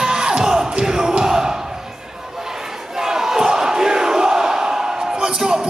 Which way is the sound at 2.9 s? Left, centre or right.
Centre.